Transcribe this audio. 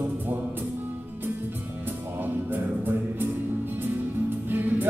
Someone on their way. You